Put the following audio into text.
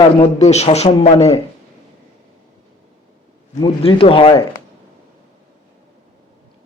মধ্যে সসম্মানে মুদ্রিত হয়।